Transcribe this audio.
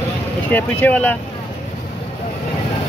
इसके पीछे वाला।